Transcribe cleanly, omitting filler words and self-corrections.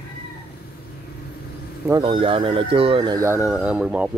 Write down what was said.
Nó còn giờ này là trưa nè, giờ này là 11.